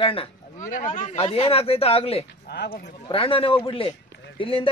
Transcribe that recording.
ಅದೇನಾಗ್ತೈತೋ ಆಗ್ಲಿ, ಪ್ರಾಣನೇ ಹೋಗ್ಬಿಡ್ಲಿ ಇಲ್ಲಿಂದ.